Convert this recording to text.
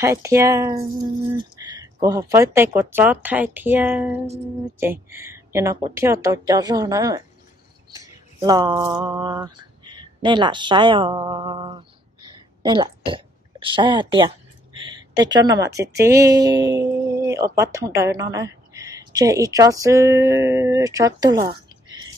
Thay thia cô học phải tay của chó thay thia chị nên nó cũng theo tàu cho rồi nữa lò nên là sai à, nên là sai à tiền tay cho nó mà chỉ ở bắt thông đời nó nữa chơi ít cho sư cho tôi là.